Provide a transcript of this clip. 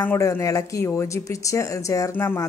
കൂടെ ഒന്ന് ഇളക്കി യോജിപ്പിച്ച് ചേർന്നാൽ.